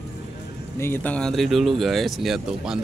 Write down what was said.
Ini kita ngantri dulu guys, lihat tuh pantai.